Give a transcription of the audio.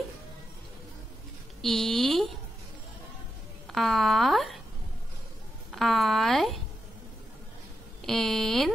E R I N.